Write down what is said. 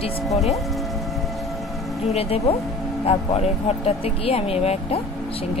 Stitch করে জুড়ে দেব। তারপরের ঘরটাতে গিয়ে আমি এবার একটা সিঙ্গেল।